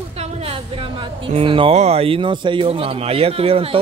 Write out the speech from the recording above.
Buscamos la dramatización. No, ahí no sé yo, mamá. Ayer tuvieron todo.